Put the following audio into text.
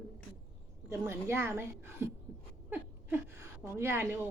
จะเหมือนย่าไหม ของย่าเนี่ยโอ้